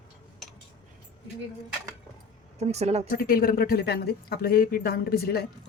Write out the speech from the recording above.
तर मिक्सरला लावण्यासाठी तेल गरम करत ठेवले पॅनमध्ये. आपलं हे पीठ 10 मिनिटं भिजलेलं आहे.